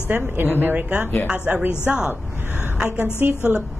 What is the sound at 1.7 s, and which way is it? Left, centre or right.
Speech, centre.